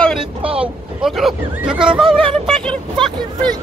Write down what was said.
This pole. You're gonna roll down the back of the fucking thing.